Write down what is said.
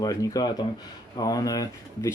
Łaźnika, a one.